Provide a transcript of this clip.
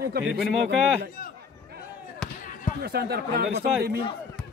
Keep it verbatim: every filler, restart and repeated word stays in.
फेरि पनि मौका। शानदार प्रहार बचाउँदै मिन।